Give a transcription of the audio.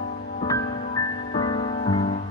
(no speech)